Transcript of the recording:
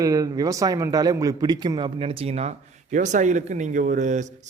விவசாயம் என்றாலே உங்களுக்கு பிடிக்கும் அப்படின்னு நினச்சிங்கன்னா விவசாயிகளுக்கு நீங்கள் ஒரு